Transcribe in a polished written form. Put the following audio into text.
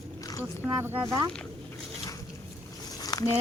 చూస్తున్నారు కదా.